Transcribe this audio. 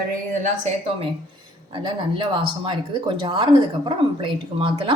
இதெல்லாம் சேர்த்தோமே, அதெல்லாம் நல்ல வாசமாக இருக்குது. கொஞ்சம் ஆறுனதுக்கப்புறம் நம்ம பிளேட்டுக்கு மாற்றலாம்.